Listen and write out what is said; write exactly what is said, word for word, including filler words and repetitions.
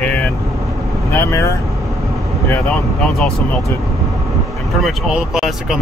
And in that mirror, yeah, that, one, that one's also melted. And pretty much all the plastic on the